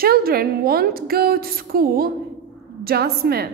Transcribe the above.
Children won't go to school, Jasmine.